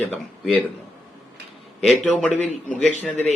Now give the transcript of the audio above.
പ്രതിഷേധം ഉയരുന്നു. ഏറ്റവും ഒടുവിൽ മുകേഷിനെതിരെ.